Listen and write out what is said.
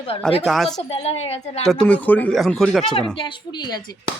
আরে কাজ কত বেলা হয়ে গেছে। তা তুমি খড়ি এখন খড়ি কাটছো কেন? গ্যাস ফুরিয়ে গেছে।